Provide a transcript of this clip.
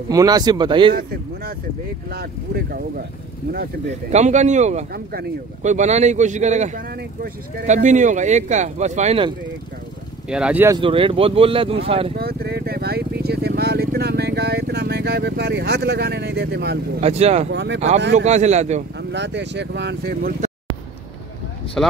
मुनासिब बताइए। मुनासिब 1 लाख पूरे का होगा, मुनासिब रेट है। कम का नहीं होगा? कम का नहीं होगा। कोई बनाने की कोशिश करेगा? बनाने की कोशिश करेगा तब भी नहीं होगा। एक का बस फाइनल। एक का होगा। यार आज तो रेट बहुत बोल रहा है तुम सारे। बहुत रेट है भाई, पीछे से माल इतना महंगा है, इतना महंगा है, व्यापारी हाथ लगाने नहीं देते माल को। अच्छा, तो हमें आप लोग कहाँ से लाते हो? हम लाते हैं शेखवान से, मुल्तान। सलाम।